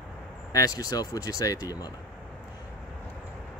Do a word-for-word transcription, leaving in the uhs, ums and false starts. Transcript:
Ask yourself, would you say it to your mother?